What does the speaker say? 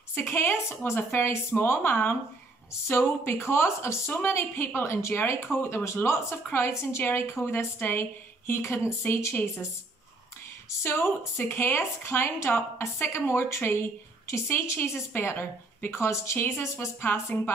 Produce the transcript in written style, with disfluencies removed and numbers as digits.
Zacchaeus was a very small man, so because of so many people in Jericho, there was lots of crowds in Jericho this day, he couldn't see Jesus. So Zacchaeus climbed up a sycamore tree to see Jesus better because Jesus was passing by.